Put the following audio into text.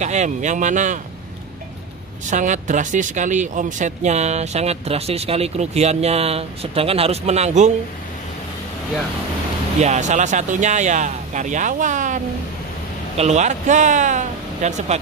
PPKM yang mana sangat drastis sekali omsetnya, sangat drastis sekali kerugiannya, sedangkan harus menanggung ya salah satunya ya karyawan, keluarga, dan sebagainya.